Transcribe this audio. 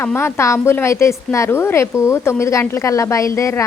అమ్మ తాంబూలం అయితే ఇస్తున్నారు. రేపు 9 గంటలకల్లా బయలుదేరి.